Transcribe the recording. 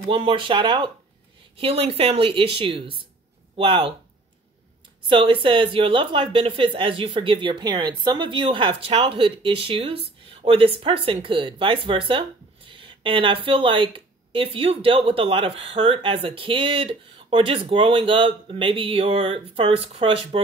One more shout out. Healing family issues. Wow. So it says your love life benefits as you forgive your parents. Some of you have childhood issues, or this person could, vice versa. And I feel like if you've dealt with a lot of hurt as a kid or just growing up, maybe your first crush broke